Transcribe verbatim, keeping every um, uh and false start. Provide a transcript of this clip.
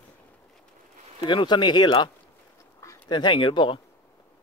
Du kan nog ta ner hela. Den hänger bara.